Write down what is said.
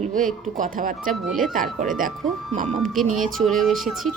একটু কথাবার্তা বলে তারপরে দেখো মামামকে নিয়ে চলেও এসেছি।